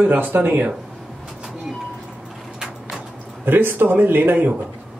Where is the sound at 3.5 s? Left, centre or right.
Right.